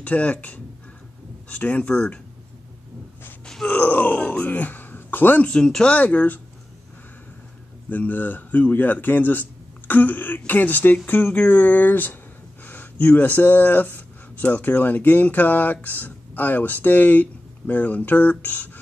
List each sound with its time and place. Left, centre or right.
0.0 s speech: left
3.4 s groan: centre
3.7 s groan: left
4.2 s a sound: left
5.5 s speech: centre
5.9 s speech: left
7.9 s speech: left